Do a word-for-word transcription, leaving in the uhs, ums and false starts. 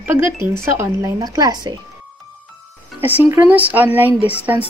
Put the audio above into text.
Pagdating sa online na klase. Asynchronous online distance.